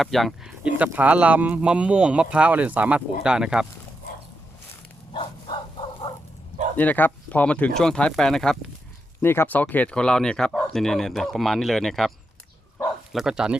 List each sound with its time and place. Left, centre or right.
0.0 s speech: centre
0.6 s speech: centre
6.0 s bow-wow: left
6.7 s speech: left; by 8.5 s centre
9.2 s speech: left; by 12.1 s centre
13.1 s speech: centre